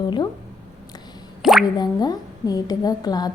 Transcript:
ఈ విధంగా నీట్గా క్లాత్.